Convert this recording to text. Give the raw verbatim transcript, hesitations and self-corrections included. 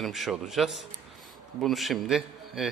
Olacağız. Bunu şimdi e,